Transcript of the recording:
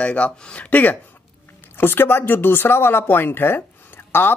जाएगा, ठीक है। उसके बाद जो दूसरा वाला पॉइंट है, आप।